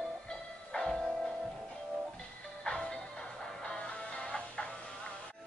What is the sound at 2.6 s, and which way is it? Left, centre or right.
Music, centre.